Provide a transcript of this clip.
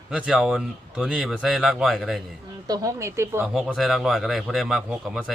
เมื่อจะเอาตัวนี้ไปใส่หลักร้อยก็ได้นี่ ตัวหกนี่ติปู เอาหกไปใส่หลักร้อยก็ได้ผู้ใดมักหกก็มาใส่